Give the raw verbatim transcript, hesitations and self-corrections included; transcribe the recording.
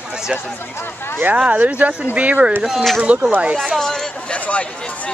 That's Justin Bieber. Yeah, there's Justin Bieber. Justin Bieber lookalike. That's why I didn't see.